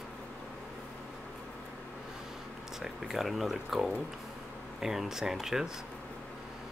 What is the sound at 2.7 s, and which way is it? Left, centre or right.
Speech, centre.